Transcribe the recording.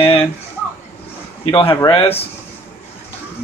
Man. You don't have res?